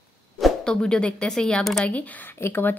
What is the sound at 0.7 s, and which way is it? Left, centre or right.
Speech, centre.